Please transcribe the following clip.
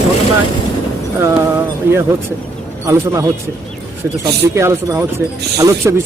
ঘটনায় ইয়ে হচ্ছে, আলোচনা হচ্ছে, সেটা সব দিকে আলোচনা হচ্ছে, আলোচ্য বিষয়।